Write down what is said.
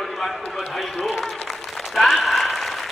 परिवार को बधाई दो।